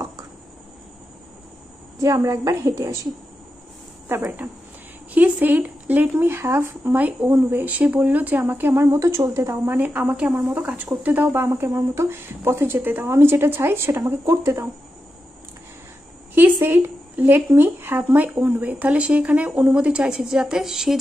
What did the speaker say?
যে আমরা একবার হেঁটে আসি। তারপর এটা, He said, "Let me have my own way." সে বলল যে আমাকে আমার মতো চলতে দাও, মানে আমাকে আমার মতো কাজ করতে দাও বা আমাকে আমার মতো পথে যেতে দাও, আমি যেটা চাই সেটা আমাকে করতে দাও। He said, "Let me have my own way." তাহলে সে এখানে অনুমতি চাইছে যাতে সে